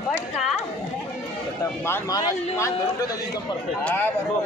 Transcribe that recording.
But का? मान मान मान धरून ठेव त्याची एकदम परफेक्ट.